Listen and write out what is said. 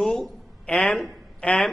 UNM।